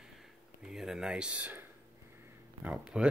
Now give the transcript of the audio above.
We get a nice output.